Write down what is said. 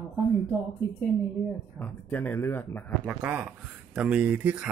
ความอิ่มตัวออกซิเจนในเลือดครับ ออกซิเจนในเลือดนะครับ แล้วก็จะมีที่ขา